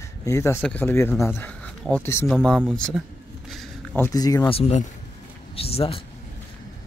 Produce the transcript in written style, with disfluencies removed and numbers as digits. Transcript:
Доставка qilib beriladi. 600 so'mdan mana bunisi. 620 so'mdan Jizzax.